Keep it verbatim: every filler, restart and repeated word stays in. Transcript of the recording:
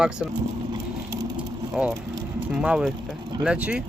Maksem. O, mały leci.